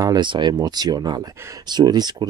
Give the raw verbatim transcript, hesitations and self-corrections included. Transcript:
Sau emoționale. Sunt riscuri.